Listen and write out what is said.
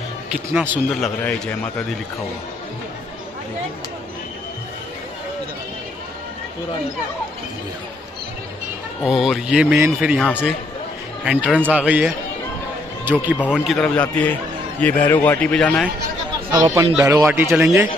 कितना सुंदर लग रहा है जय माता दी लिखा हुआ। और ये मेन फिर यहाँ से एंट्रेंस आ गई है जो कि भवन की तरफ जाती है। ये भैरव घाटी पे जाना है, अब अपन भैरव घाटी चलेंगे।